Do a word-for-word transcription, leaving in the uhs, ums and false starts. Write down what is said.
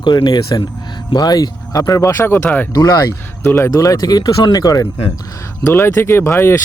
করে নিয়েছেন। ভাই, আপনার বাসা কোথায়? দুলাই। দুলাই। দুলাই থেকে একটু সন্নি করেন। হ্যাঁ। দুলাই থেকে ভাই।